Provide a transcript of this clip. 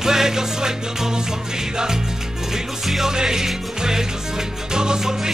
Bellos sueños todos olvidan, tus ilusiones y tus bellos sueños todos olvidan.